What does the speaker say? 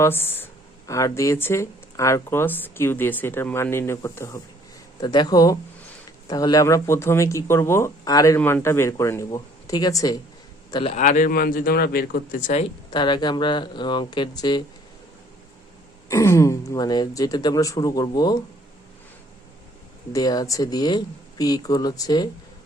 Cross আর দিয়েছে, আর cross Q দিয়েছে, এটার মান নির্ণয় করতে হবে। তা দেখো, তাহলে আমরা প্রথমে কি করব? আর এর মানটা বের করে নেব, ঠিক আছে? তাহলে আর এর মান যদি আমরা বের করতে চাই, তার আগে আমরা অঙ্কের যে মানে যেটাতে আমরা শুরু করব, দেয়া আছে দিয়ে পি ইকুয়াল হচ্ছে।